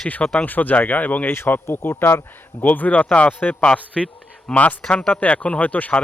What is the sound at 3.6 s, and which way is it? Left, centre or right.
Speech, left.